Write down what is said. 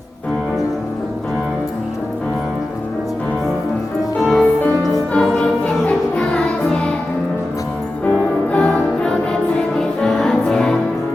Długą drogę przemierzacie.